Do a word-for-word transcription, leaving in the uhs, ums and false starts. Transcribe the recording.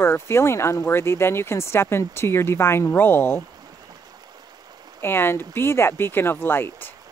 Feeling unworthy, then you can step into your divine role and be that beacon of light.